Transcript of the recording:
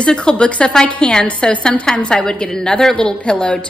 Physical books if I can. So sometimes I would get another little pillow to